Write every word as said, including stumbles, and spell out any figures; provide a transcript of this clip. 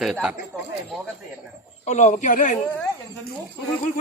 เตอร์ตัด เอาหล่อมาเกี่ยวด้วย คุณคุณ